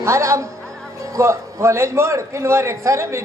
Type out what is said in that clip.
ᱟᱨ ᱟᱢ ᱠᱚᱞᱮᱡᱽ ᱢᱳᱲ ᱠᱤ ᱱᱚᱣᱟ ᱨᱤᱠᱥᱟ ᱨᱮᱢ